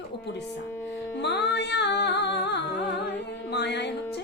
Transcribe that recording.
ওপরের সা। মায়ায়, মায়ায় হচ্ছে।